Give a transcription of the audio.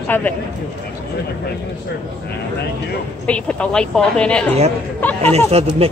Oven. But you put the light bulb in it. Yep. And it started to make.